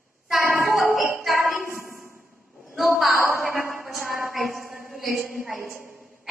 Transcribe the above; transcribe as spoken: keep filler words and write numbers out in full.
સાતસો એકતાલીસ નો પાવર તેમાંથી પસાર થાય છે, સર્ક્યુલેશન થાય છે.